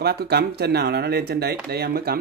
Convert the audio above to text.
Các bác cứ cắm chân nào là nó lên chân đấy. Đây em mới cắm.